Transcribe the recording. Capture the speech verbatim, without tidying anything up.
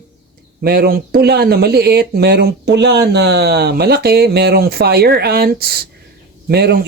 Merong pula na maliit, merong pula na malaki, merong fire ants, merong